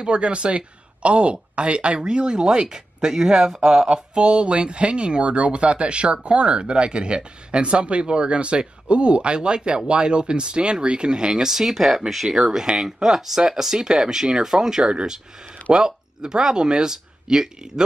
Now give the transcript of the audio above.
People are going to say, oh, I really like that you have a full-length hanging wardrobe without that sharp corner that I could hit. And some people are going to say, ooh, I like that wide open stand where you can hang a CPAP machine, or set a CPAP machine or phone chargers. Well, the problem is,